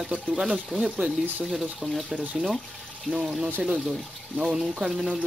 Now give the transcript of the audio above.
Tortuga los coge, pues listo, se los comió, pero si no, no se los doy. No, nunca al menos.